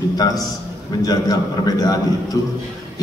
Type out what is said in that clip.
Menjaga perbedaan itu.